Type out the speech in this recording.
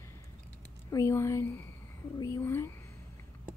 Rewind, rewind.